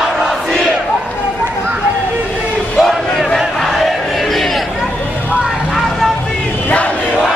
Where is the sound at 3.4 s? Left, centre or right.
Centre.